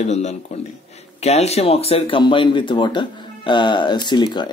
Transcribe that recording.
ఉందనుకోండి, calcium oxide combine with water silica.